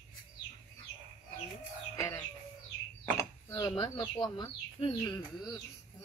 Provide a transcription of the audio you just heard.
អែមើលមើលមើលពោះមើល។